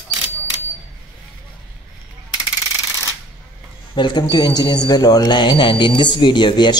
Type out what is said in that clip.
Welcome to Engineers World Online, and in this video we are